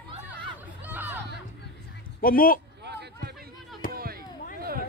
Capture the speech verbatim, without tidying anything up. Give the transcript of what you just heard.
One more.